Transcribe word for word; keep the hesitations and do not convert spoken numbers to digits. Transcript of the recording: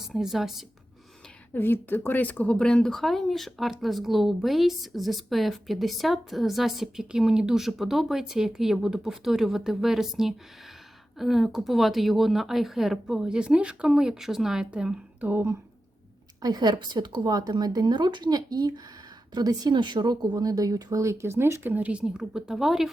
Засіб від корейського бренду Heimish Artless Glow Base з S P F п'ятдесят. Засіб, який мені дуже подобається, який я буду повторювати в вересні, купувати його на iHerb зі знижками. Якщо знаєте, то iHerb святкуватиме день народження, і традиційно щороку вони дають великі знижки на різні групи товарів.